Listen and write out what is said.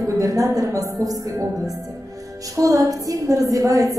Губернатора Московской области. Школа активно развивается.